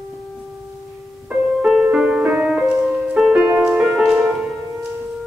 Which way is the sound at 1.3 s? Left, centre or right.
Centre.